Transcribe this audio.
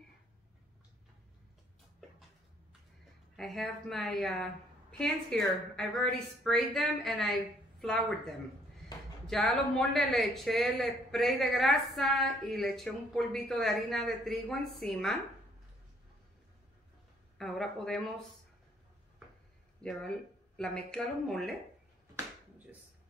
I have my pans here. I've already sprayed them and I floured them. Ya a los moldes le eché el spray de grasa y le eché un polvito de harina de trigo encima. Ahora podemos llevar la mezcla a los moldes. Just